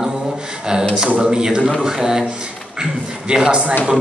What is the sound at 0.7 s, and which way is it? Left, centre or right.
A man's voice, centre.